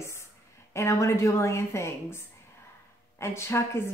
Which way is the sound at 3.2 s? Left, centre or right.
Left.